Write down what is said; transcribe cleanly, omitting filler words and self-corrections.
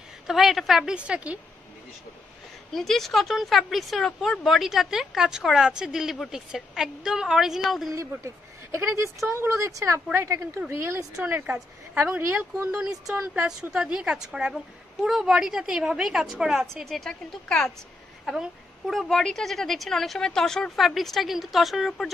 তো ভাই, এটা ফ্যাব্রিক্সটা কি? নীতিশ কটন ফ্যাব্রিক্সের ওপর বডিটাতে কাজ করা আছে দিল্লি বুটিক্সের, একদম অরিজিনাল দিল্লি বুটিক্স। এখানে যে স্টোনগুলো দেখছেন আপুরা, এটা কিন্তু রিয়েল স্টোনের কাজ এবং রিয়েল কুন্দন স্টোন প্লাস সুতা দিয়ে কাজ করা এবং পুরো বডিটাতে এভাবেই কাজ করা আছে, যেটা কিন্তু কাজ। এবং পুরো বডিটা যেটা দেখছেন, অনেক সময় তসর ফ্যাব্রিক্সটা কিন্তু তসরের উপর।